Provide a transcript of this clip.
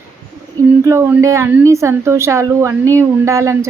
ఇంట్లో ఉండే అన్ని సంతోషాలు అన్నీ ఉండాలని.